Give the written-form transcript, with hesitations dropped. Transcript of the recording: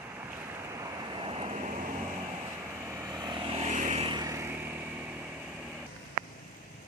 (no speech)